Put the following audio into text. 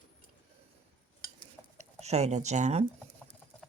Şöylece.